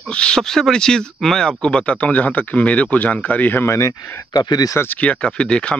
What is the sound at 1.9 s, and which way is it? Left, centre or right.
A man's voice, left.